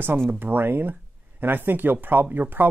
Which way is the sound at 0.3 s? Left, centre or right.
Right.